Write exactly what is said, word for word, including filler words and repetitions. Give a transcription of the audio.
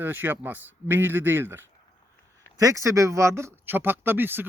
şey yapmaz. Meyilli değildir. Tek sebebi vardır. Çapakta bir sıkıntı.